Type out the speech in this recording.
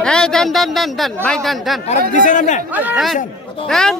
এই দেন দেন দেন দেন ভাই, দেন দেন। দিছেন আপনি? দেন দেন।